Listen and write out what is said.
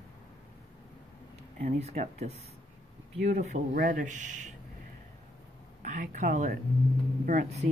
And he's got this beautiful reddish, I call it burnt